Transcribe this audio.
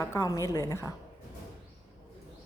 9 เมตรเลยนะคะ